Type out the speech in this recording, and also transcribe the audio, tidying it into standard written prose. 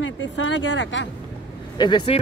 Se van a quedar acá. Es decir,